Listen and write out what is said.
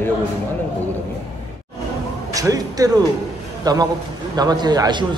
내려고 좀 하는 거거든요. 절대로 남한테 아쉬운.